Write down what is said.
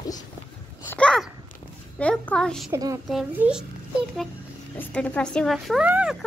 Ska. Velkošknete, vište. Ste pa si.